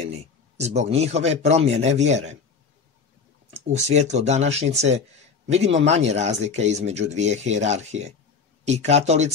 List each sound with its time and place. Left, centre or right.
0.0 s a sound: right
0.9 s speech: right
3.5 s speech: right